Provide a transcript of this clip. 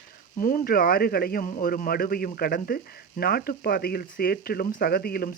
3 ஆறுகளையும் ஒரு மடுவையும் கடந்து நாட்டுப்பாதையில் சேற்றிலும் சகதியிலும்.